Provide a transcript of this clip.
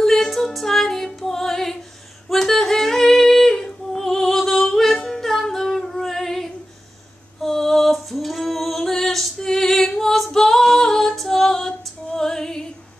Little tiny boy, with the hey-ho, the wind and the rain. A foolish thing was but a toy.